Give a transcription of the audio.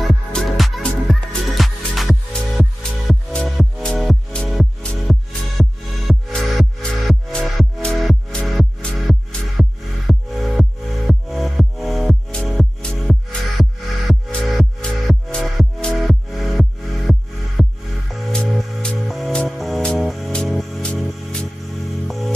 (no speech)